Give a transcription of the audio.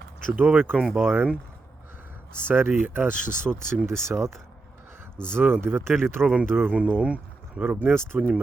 Чудовий комбайн серії S670 з 9-літровим двигуном, виробництво Німеччини.